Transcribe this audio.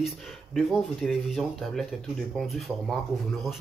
Devant vos télévisions, tablettes, tout dépend du format où vous nous recevez.